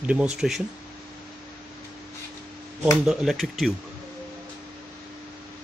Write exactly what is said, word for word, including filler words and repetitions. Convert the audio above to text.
Demonstration on the electric tube.